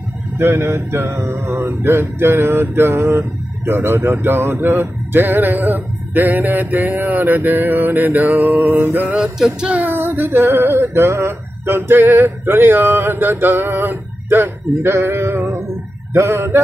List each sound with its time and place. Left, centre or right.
0.4 s mantra: right
9.1 s music: centre
9.8 s mantra: right
12.0 s a sound: right
16.1 s mantra: right